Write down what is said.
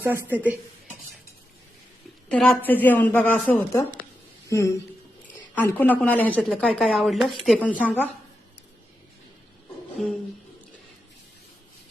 असते ते. तर आजचं जेवण बघा असं होतं. आणि कुणा कुणाला ह्याच्यातलं काय काय आवडलं ते पण सांगा.